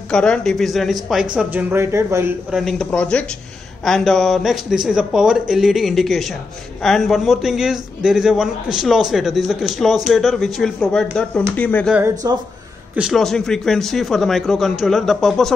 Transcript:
Current, if is there any spikes are generated while running the project. And next, this is a power LED indication. And one more thing is there is a one crystal oscillator. This is the crystal oscillator which will provide the 20 megahertz of crystal oscillating frequency for the microcontroller. The purpose of